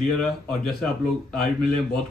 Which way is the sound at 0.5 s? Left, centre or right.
Centre.